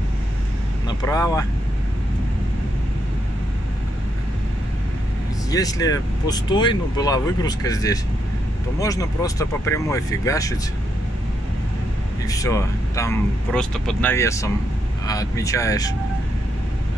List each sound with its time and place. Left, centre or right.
0.8 s speech: centre
5.5 s speech: centre
12.3 s speech: centre